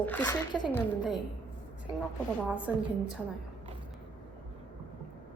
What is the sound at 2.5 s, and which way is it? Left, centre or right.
Speech, centre.